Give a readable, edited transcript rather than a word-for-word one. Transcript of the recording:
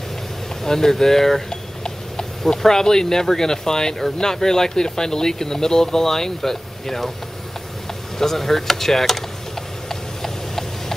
Under there. We're probably never gonna find, or not very likely to find a leak in the middle of the line, but you know, it doesn't hurt to check.